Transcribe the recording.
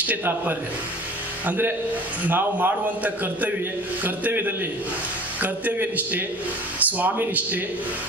ಇಷ್ಟೇ ತಾತ್ಪರ್ಯ. ಅಂದರೆ ನಾವು ಮಾಡುವಂಥ ಕರ್ತವ್ಯದಲ್ಲಿ ಕರ್ತವ್ಯ ನಿಷ್ಠೆ, ಸ್ವಾಮಿ ನಿಷ್ಠೆ.